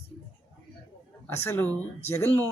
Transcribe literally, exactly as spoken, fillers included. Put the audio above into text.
అసలు జగన్మోహన్.